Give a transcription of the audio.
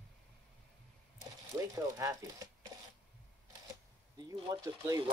Waco happy. Do you want to play?